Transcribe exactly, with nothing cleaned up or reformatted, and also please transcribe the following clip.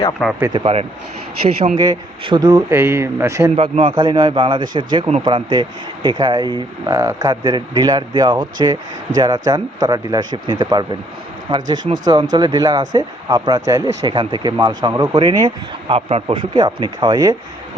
আপনারা পেতে পারেন। সেই সঙ্গে শুধু এই সেনবাগ নোয়াখালী নয়, বাংলাদেশের যে কোনো প্রান্তে এখানে এই খাদ্যের ডিলার দেওয়া হচ্ছে। যারা চান তারা ডিলারশিপ নিতে পারবেন। আর যে সমস্ত অঞ্চলে ডিলার আছে, আপনারা চাইলে সেখান থেকে মাল সংগ্রহ করে নিয়ে আপনার পশুকে আপনি খাওয়াইয়ে।